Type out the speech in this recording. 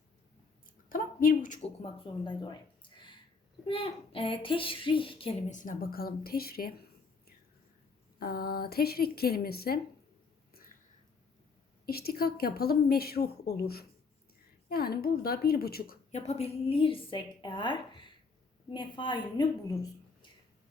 Tamam, 1,5 okumak zorundayız oraya. Ne? Teşrih kelimesine bakalım. Teşrih. Teşrih kelimesi iştikak yapalım, meşruh olur. Yani burada 1,5 yapabilirsek eğer mefailini buluruz.